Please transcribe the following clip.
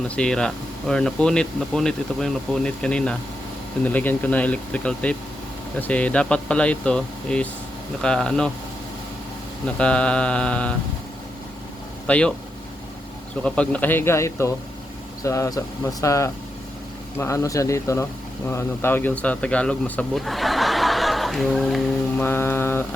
Nasira or napunit, ito po yung napunit kanina. So, nilagyan ko ng electrical tape kasi dapat pala ito is naka tayo. So kapag nakahiga ito sa maano siya dito, no? Ano tawag yun sa Tagalog, masabot. Yung.